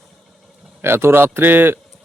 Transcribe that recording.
এত রাত্রে।